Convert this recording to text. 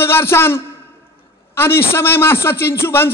गर्छन् अनि समयमा सचिन्छु भन्छ।